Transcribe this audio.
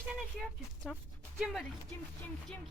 Cim, cim, cim, cim, cim.